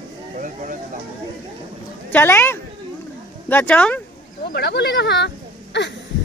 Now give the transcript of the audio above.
चले गचम। वो बड़ा बोलेगा। हाँ।